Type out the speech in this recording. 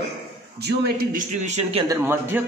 Geometric distribution के अंदर मध्यक।